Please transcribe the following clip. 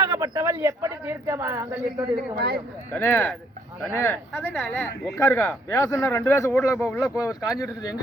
ஆகப்பட்டவள் எப்படி தீர்க்க மாங்கல்யத்தோடு இருக்க முடியும்? கண்ணே கண்ணே. அதனால உட்காருக்கா. வேஷம்னா ரெண்டு வேஷம் வீட்டுல உள்ள காஞ்சிட்டு இருக்குது. எங்க?